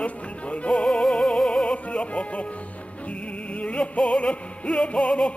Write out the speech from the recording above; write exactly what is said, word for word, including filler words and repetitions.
Estingue sia poco, Io io t'amo.